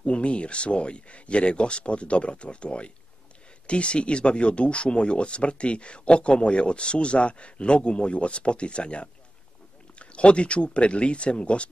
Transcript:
U mir svoj, jer je Gospod dobrotvor tvoj. Ti si izbavio dušu moju od smrti, oko moje od suza, nogu moju od spoticanja. Hodit ću pred licem Gospoda.